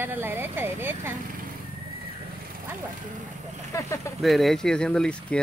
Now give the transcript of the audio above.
A la derecha, derecha. O algo así, no me acuerdo. Derecha y haciendo la izquierda.